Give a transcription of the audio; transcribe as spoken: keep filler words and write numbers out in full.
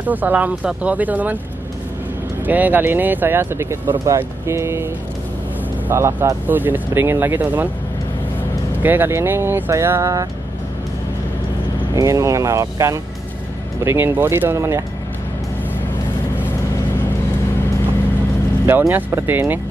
Salam satu hobi teman-teman. Oke, kali ini saya sedikit berbagi salah satu jenis beringin lagi teman-teman. Oke, kali ini saya ingin mengenalkan beringin bodi teman-teman ya. Daunnya seperti ini.